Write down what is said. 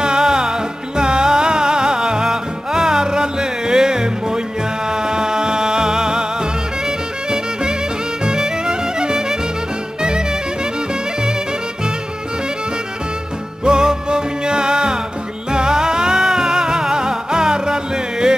Κλάρα λεμονιά. Κόβω μια κλάρα.